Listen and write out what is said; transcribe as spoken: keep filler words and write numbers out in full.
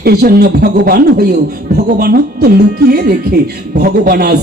এই জন্য ভগবান হয়েও ভগবানত্ব লুকিয়ে রেখে ভগবান আজ।